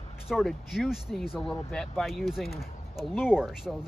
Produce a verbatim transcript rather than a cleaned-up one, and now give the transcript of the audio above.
Sort of juice these a little bit by using a lure. So.